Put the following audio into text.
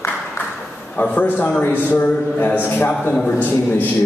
Our first honoree served as captain of her team this year.